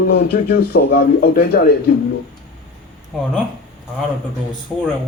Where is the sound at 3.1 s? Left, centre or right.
Centre.